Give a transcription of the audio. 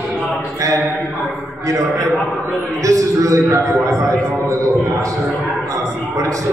And, you know, this is really crappy Wi-Fi. It's normally a little faster, but it's still